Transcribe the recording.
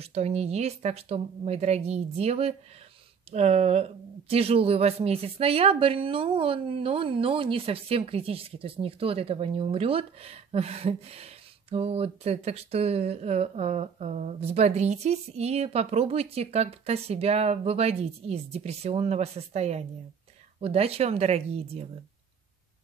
Что они есть. Так что, мои дорогие девы, тяжелый у вас месяц ноябрь, но не совсем критический. То есть никто от этого не умрет. Вот, так что взбодритесь и попробуйте как-то себя выводить из депрессионного состояния. Удачи вам, дорогие девы!